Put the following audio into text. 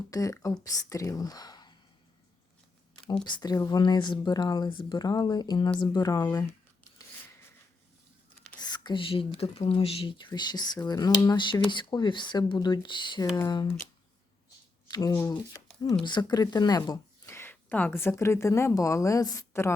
Бути обстріл. Обстріл вони збирали, збирали і назбирали. Скажіть, допоможіть, вищі сили. Ну, наші військові все будуть ну, закрите небо. Так, закрите небо, але страшно.